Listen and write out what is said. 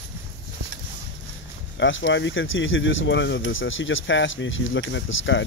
That's why we continue to do this to one another. So she just passed me and she's looking at the sky.